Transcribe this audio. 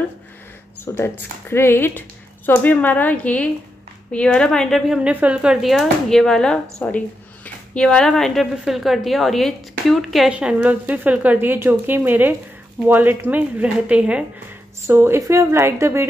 So that's great. So अभी हमारा ये वाला बाइंडर भी हमने फिल कर दिया, ये वाला बाइंडर भी फिल कर दिया और ये cute cash envelope भी फिल कर दिए जो कि मेरे वॉलेट में रहते हैं। So if you have like the video.